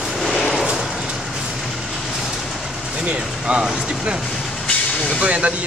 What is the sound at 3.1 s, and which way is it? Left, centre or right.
Speech, right.